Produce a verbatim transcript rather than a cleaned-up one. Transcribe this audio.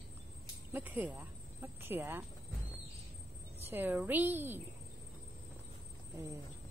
มะเขือ มะเขือ เชอรี่ เออ